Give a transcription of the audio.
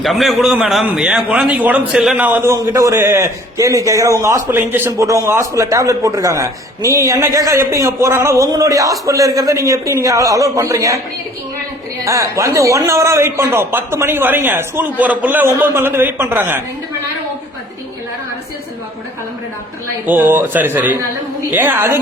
Complaint கொடுங்க madam. என் குழந்தைக்கு உடம்பு சரியில்லை, நான் வந்து உங்ககிட்ட ஒரு கேள்வி கேட்கறேன். உங்க ஹாஸ்பிட்டல் இன்ஜெக்ஷன் போட்டு உங்க ஹாஸ்பிட்டல் டேப்லெட் போட்டிருக்காங்க. நீ என்ன கேட்க எப்படி இங்க போறாங்கன்னா, உங்களுடைய ஹாஸ்பிட்டல் இருக்கிறத நீங்க எப்படி நீங்க அலோவ் பண்றீங்க? எப்படி இருக்கீங்கன்னு எனக்கு தெரியாது. வந்து 1 ஹவரா வெயிட் பண்றோம். 10 மணிக்கு வரீங்க. ஸ்கூலுக்கு போற புள்ள 9 மணில இருந்து வெயிட் பண்றாங்க. 2 மணி நேரம் ஓபி பார்த்துட்டீங்க. எல்லாரும் அரசியல் செல்வாக்கோட கிளம்புற டாக்டர்லாம். ஓ, சரி சரி. அதனால மூடி ஏங்க அது.